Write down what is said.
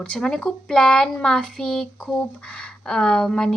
মানে খুব প্ল্যান মাফিক, খুব মানে।